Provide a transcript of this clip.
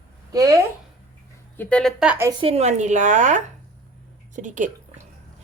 Okey. Kita letak esen vanila sedikit.